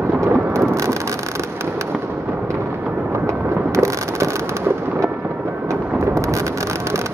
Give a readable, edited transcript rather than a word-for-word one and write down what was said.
(no speech)